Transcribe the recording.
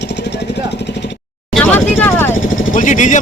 আমার দিদা হয়। বলছি ডিজে।